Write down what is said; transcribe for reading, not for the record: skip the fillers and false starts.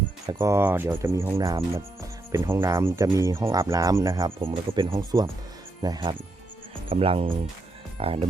แล้วก็เดี๋ยวจะมีห้องน้ำเป็นห้องน้ำจะมีห้องอาบน้ำนะครับ ผมแล้วก็เป็นห้องส้วม นะครับ กำลัง ดำ